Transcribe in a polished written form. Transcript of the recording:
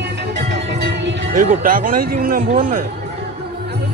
ଏଇ ଗୋଟା କ'ଣ ହେଇଛି ଭୁବନରେ?